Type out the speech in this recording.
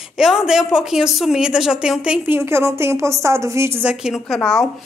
Eu andei um pouquinho sumida, já tem um tempinho que eu não tenho postado vídeos aqui no canal.